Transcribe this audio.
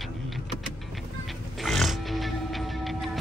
(no speech)